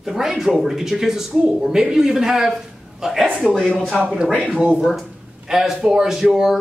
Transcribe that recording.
the Range Rover to get your kids to school. Or maybe you even have an Escalade on top of the Range Rover as far as your